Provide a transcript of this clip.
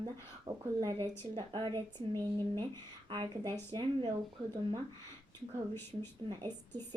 Okullar açıldı. Öğretmenimi, arkadaşlarım ve okuluma kavuşmuştum. Eskisi.